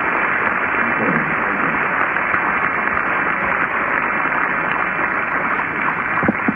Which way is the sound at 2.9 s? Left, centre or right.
Centre.